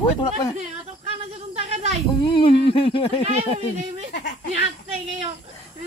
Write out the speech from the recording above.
Uy, tulak na. Matukan na siya kung takaday. Kayo, Yate kayo.